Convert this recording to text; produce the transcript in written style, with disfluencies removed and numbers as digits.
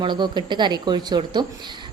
മുളകൊക്കെ ഇട്ട് കറിക്ക് ഒഴിച്ചു കൊടുത്തു.